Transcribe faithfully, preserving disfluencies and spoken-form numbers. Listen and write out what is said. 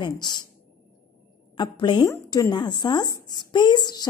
Applying to NASA's Space.